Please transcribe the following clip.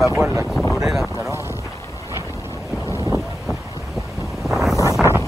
La voile là qui volait là tout à l'heure.